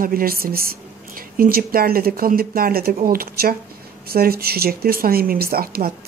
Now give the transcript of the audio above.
Kullanabilirsiniz. İnce iplerle de kalın iplerle de oldukça zarif düşecektir. Son ilmeğimizi de atlattık.